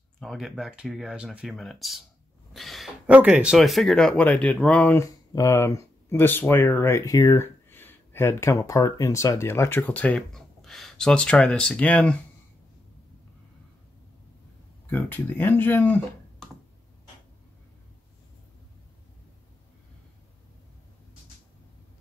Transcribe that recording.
I'll get back to you guys in a few minutes. Okay, so I figured out what I did wrong. This wire right here had come apart inside the electrical tape. So let's try this again. Go to the engine.